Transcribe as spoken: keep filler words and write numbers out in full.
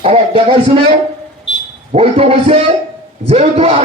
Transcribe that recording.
আমার দেখাইছিল, বৈঠক হয়েছে যেহেতু।